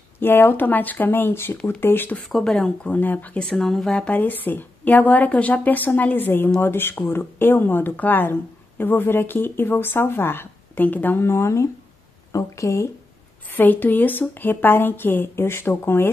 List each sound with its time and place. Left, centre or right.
0.2 s speech: left
2.2 s speech: centre
2.5 s a woman's voice: centre
3.3 s speech: centre
3.9 s a woman's voice: centre
4.2 s a woman's voice: left
11.1 s speech: left
13.5 s speech: left